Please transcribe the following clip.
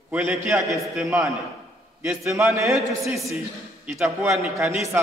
Kuelekea Getsemane. Getsemane yetu sisi itakuwa ni kanisa.